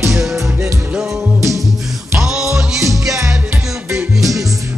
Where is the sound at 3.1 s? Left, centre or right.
Right.